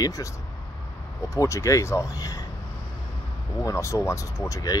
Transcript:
Interested. Or Portuguese. Oh, yeah. A woman I saw once was Portuguese.